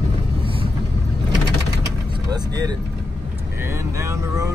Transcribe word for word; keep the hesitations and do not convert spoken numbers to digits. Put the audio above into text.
So let's get it. And down the road.